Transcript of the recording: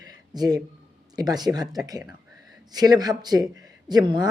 যে এই বাসি ভাতটা খেয়ে নাও। ছেলে ভাবছে যে মা।